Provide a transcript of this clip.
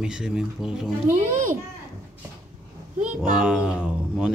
May swimming pool doon. Ni. Wow. Mo.